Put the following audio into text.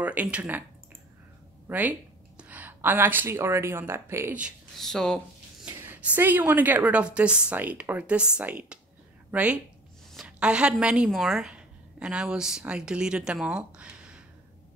Internet, right? I'm actually already on that page. So say you want to get rid of this site or this site, right? I had many more and I deleted them all.